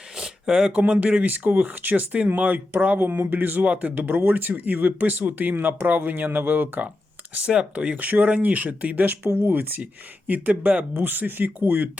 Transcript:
Командири військових частин мають право мобілізувати добровольців і виписувати їм направлення на ВЛК. Себто, якщо раніше ти йдеш по вулиці і тебе бусифікують.